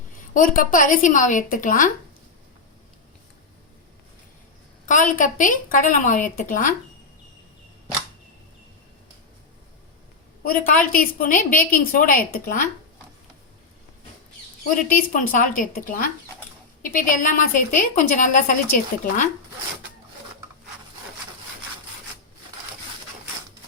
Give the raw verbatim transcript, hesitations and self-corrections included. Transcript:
ஒரு கப்பு அரிசி மாவு எடுத்துக்கலாம். கால் கப்பு கடலை மாவு எடுத்துக்கலாம். ஒரு கால் teaspoon baking soda எடுத்துக்கலாம். ஒரு டீஸ்பூன் சால்ட் எடுத்துக்கலாம். இப்போ இது எல்லாமா சேர்த்து கொஞ்சம் நல்லா சலிச்சு எடுத்துக்கலாம்.